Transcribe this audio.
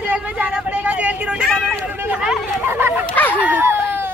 Jail में जाना पड़ेगा, जेल की रोटी खाना।